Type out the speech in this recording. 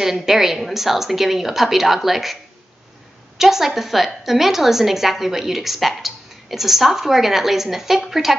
In burying themselves than giving you a puppy dog lick. Just like the foot, the mantle isn't exactly what you'd expect. It's a soft organ that lays in a thick protective